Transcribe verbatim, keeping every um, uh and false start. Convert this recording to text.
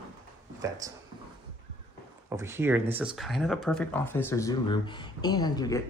That's over here, and this is kind of a perfect office or Zoom room, and you get